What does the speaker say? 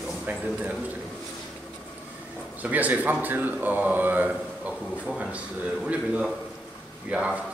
Omkring den her udstilling. Så vi har set frem til at kunne få hans oliebilleder. Vi har haft